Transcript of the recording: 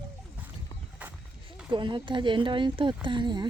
Kuam no tag ces nroj yeej tuag tag li.